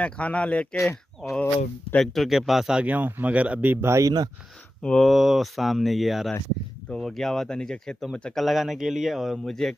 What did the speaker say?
मैं खाना लेके और ट्रैक्टर के पास आ गया हूँ, मगर अभी भाई ना वो सामने ये आ रहा है, तो वो गया हुआ था नीचे खेतों में चक्कर लगाने के लिए और मुझे।